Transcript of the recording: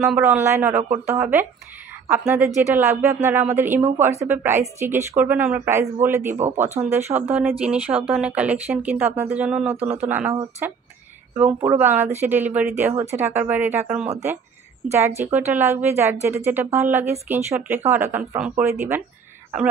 নম্বর online order করতে হবে। আপনাদের যেটা লাগবে আপনারা আমাদের ইমো হোয়াটসঅ্যাপে প্রাইস জিজ্ঞেস করবেন, আমরা প্রাইস বলে দিব। পছন্দের সব ধরনের জিনিস, সব ধরনের কালেকশন কিন্তু আপনাদের জন্য নতুন নতুন আনা হচ্ছে এবং পুরো বাংলাদেশে ডেলিভারি দেওয়া হচ্ছে, ঢাকার বাইরে, ঢাকার মধ্যে। যার যে কয়টা লাগবে, যার যেটা যেটা ভালো লাগে স্ক্রিনশট রেখে অর্ডার কনফার্ম করে দিবেন। আমরা।